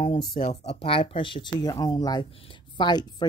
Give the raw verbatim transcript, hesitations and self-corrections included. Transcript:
Own self. Apply pressure to your own life. Fight for